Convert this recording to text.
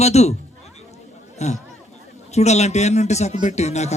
వధు. చూడు, అలాంటి ఏమన్నా ఉంటే చక్కబెట్టి నాకు.